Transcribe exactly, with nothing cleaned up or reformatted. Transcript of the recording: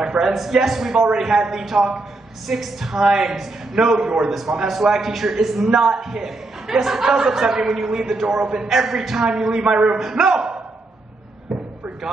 My friends, yes, we've already had the talk six times. No, your This Mom Has Swag t-shirt is not hip. Yes, it does upset me when you leave the door open every time you leave my room. No! For God.